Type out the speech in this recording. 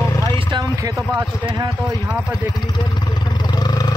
तो भाई इस टाइम हम खेतों पर आ चुके हैं, तो यहाँ पर देख लीजिए लोकेशन बहुत।